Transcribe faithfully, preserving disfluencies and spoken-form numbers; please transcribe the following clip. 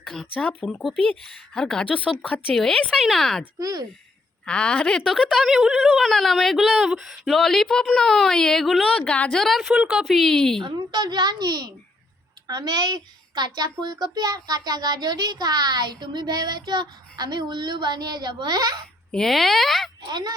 কাঁচা ফুলকপি আর গাজর সব খাচ্ছে। এই সাইনাজ, হুম। আরে তোকে তো আমি উল্লু বানালাম, এগুলো ললিপপ নয়, এগুলো গাজর আর ফুলকপি। আমি তো জানি, আমি এই কাঁচা ফুলকপি আর কাঁচা গাজরই খাই। তুমি ভেবেছো আমি উল্লু বানিয়ে যাবো? হ্যাঁ। হ্যাঁ। এ না।